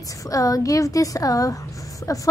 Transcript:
Give this.